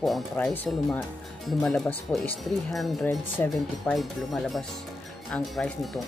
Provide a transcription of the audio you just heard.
Po ang price. So lumalabas po is 375 lumalabas ang price nitong.